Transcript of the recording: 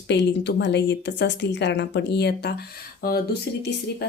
Spelling तुम्हाला येतच असतील, कारण आपण इयत्ता दुसरी तिसरी.